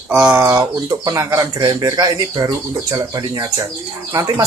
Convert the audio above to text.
Untuk penangkaran Gerai MBRK ini baru untuk jalak balinya aja. Nanti Mas.